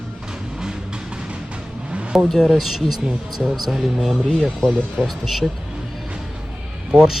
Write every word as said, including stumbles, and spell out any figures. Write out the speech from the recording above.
Audi R S шість, ну, це взагалі моя мрія, колір просто шик. Porsche.